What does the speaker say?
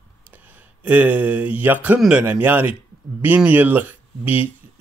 Yakın dönem, yani 1000 yıllık bir